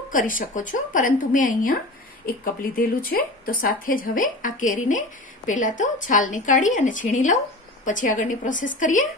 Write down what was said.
કરી શકો છો, પરંતુ મેં અહીંયા 1 કપ લીધેલું છે. તો સાથે જ હવે આ કેરીને પહેલાં તો છાલ નીકાળી અને છીણી લઉં, પછી આગળની પ્રોસેસ કરીએ.